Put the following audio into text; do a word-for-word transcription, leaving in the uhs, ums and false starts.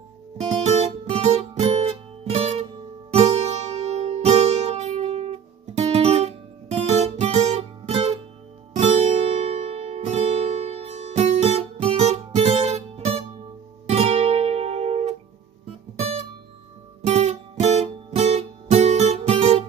(no speech)